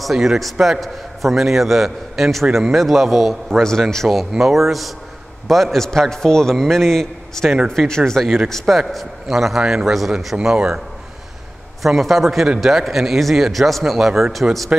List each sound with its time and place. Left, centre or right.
0.0 s a man's voice: centre
4.3 s a man's voice: centre
11.8 s a man's voice: centre